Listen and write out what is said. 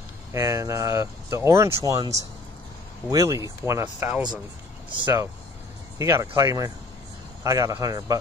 And the orange ones, Willie won 1,000. So he got a claimer. I got $100.